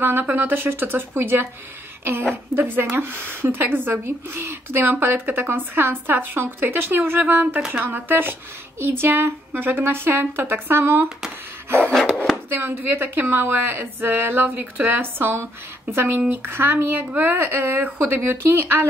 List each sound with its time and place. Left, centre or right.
0.0 s speech: right
2.5 s speech: right
12.5 s speech: right